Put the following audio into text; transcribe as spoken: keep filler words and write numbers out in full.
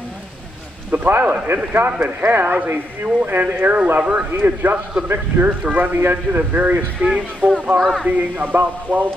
The pilot in the cockpit has a fuel and air lever. He adjusts the mixture to run the engine at various speeds, full power being about twelve.